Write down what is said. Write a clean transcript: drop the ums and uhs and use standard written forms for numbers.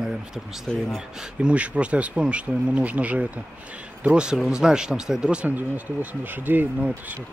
Наверное, в таком состоянии. Ему еще просто я вспомнил, что ему нужно же это. Дроссель, он знает, что там стоит дроссель, 98 лошадей, но это все.